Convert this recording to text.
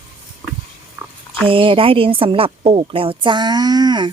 โอเค ได้ดินสำหรับปลูกแล้วจ้า